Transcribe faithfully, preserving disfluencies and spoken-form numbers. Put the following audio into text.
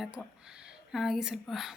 ಯಾಕೋ. ಹಾಗೆ ಸ್ವಲ್ಪ.